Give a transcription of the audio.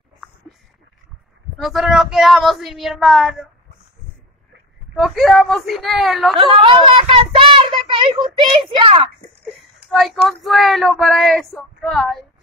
Nosotros nos quedamos sin mi hermano. Nos quedamos sin él. ¡No nos vamos a cansar de pedir justicia! No hay consuelo para eso. No hay.